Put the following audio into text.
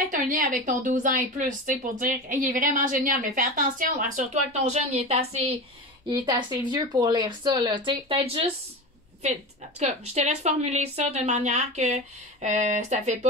Un lien avec ton 12 ans et plus, tu sais, pour dire, hey, il est vraiment génial, mais fais attention, assure-toi que ton jeune, il est assez vieux pour lire ça, là, tu sais, peut-être juste, en tout cas, je te laisse formuler ça de manière que ça fait pas.